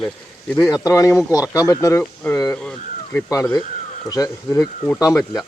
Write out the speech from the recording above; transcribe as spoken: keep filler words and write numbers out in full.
ഇത് എത്ര വേണമെങ്കിൽ നമുക്ക് കുറക്കാൻ പറ്റുന്നൊരു ട്രിപ്പാണിത്. പക്ഷേ ഇതിൽ കൂട്ടാൻ പറ്റില്ല.